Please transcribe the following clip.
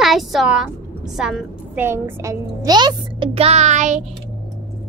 I saw some things, and this guy.